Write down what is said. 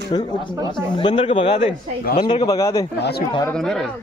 बंदर को भगा दे, बंदर को भगा दे। घास क्यों खा रहे थे मेरे?